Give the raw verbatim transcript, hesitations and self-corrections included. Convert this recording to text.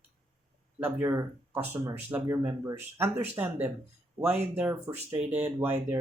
Love your customers, love your members. Understand them, why they're frustrated, why they're